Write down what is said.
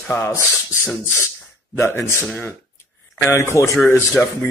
Passed since that incident. And culture is definitely